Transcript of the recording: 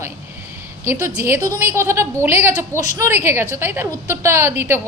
কিন্তু যেহেতু তুমি এই কথাটা বলে গেছো, প্রশ্ন রেখে গেছো, তাই তার উত্তরটা দিতে।